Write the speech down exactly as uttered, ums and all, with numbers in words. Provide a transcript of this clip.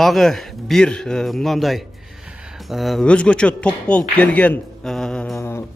Дагы бир мынандай өзгөчө топ болуп келген.